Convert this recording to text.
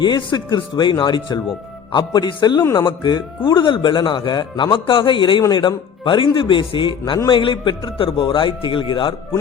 இயேசு கிறிஸ்துவை நாடி செல்வோம். அப்படி செல்லும் நமக்கு கூடுதல் பலனாக நமக்காக இறைவனிடம் பரிந்து பேசி நன்மைகளை பெற்றுத் தருபவராய் திகழ்கிறார்.